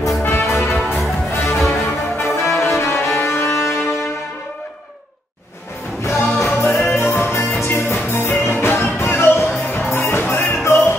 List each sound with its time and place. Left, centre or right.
0.3 s music: left
2.5 s cello: left
6.0 s music: left